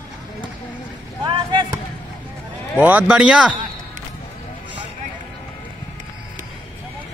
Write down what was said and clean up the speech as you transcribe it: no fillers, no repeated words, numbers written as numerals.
बहुत बढ़िया।